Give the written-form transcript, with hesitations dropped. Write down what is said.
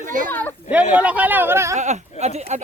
เดี๋ยวเราค่อยเล่าก็ได้ อ่ะ